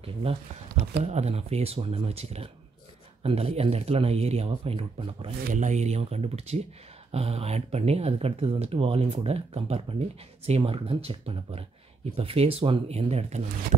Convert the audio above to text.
ஓகேங்களா? அப்போ அதை நான் ஃபேஸ் ஒன்னுன்னு வச்சுக்கிறேன். அந்த இடத்துல நான் ஏரியாவை ஃபைண்ட் அவுட் பண்ண போகிறேன். எல்லா ஏரியாவும் கண்டுபிடிச்சி ஆட் பண்ணி அதுக்கடுத்தது வந்துட்டு வால்யூம் கூட கம்பேர் பண்ணி சேமாக இருக்குதான்னு செக் பண்ண போகிறேன். இப்போ ஃபேஸ் ஒன் எந்த இடத்துல நான்.